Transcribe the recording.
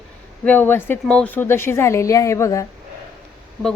व्यवस्थित मऊसूद अशी झालेली आहे बघा. बघू.